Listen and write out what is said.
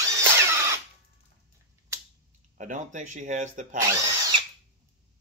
I don't think she has the power.